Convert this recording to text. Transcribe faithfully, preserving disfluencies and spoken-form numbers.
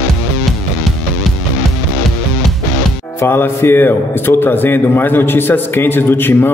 Fala, fiel, estou trazendo mais notícias quentes do Timão.